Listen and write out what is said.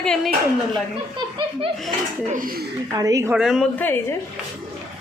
এমনি সুন্দর লাগে। আর এই ঘরের মধ্যে এই যে।